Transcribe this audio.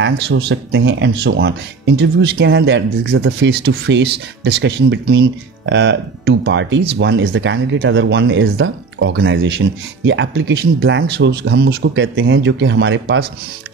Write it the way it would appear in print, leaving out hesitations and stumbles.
Blanks हो सकते हैं and so on. Interviews क्या हैं? That this is the face to face discussion between two parties, one is the candidate, other one is the organization. ये application blanks हो हम उसको कहते हैं जो कि हमारे पास।